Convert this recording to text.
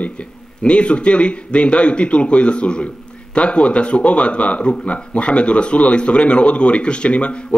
Nisu htjeli da im daju titulu koju zaslužuju. Tako da su ova dva rukna Muhammedu Rasulullah istovremeno odgovori kršćanima.